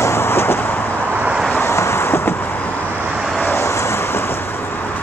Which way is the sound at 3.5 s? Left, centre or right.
Left.